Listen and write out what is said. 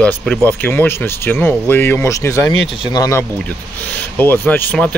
С прибавки мощности. Ну, вы ее, может, не заметите, но она будет. Вот, значит, смотрите.